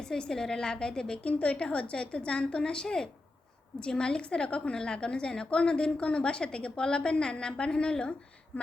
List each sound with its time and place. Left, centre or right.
0.0 s a woman's voice: centre
1.2 s a woman's voice: left
8.5 s a sound: left